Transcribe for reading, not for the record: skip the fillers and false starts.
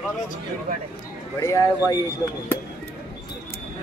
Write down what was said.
बढ़िया है भाई, एकदम।